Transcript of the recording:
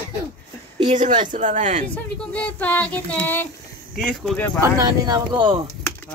He is a wrestler then. Somebody gonna get back in there. Keith, go get back. Anani na go.